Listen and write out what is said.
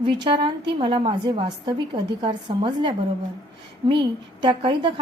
विचारांती मला माझे वास्तविक अधिकार समजल्याबरोबर मी त्या.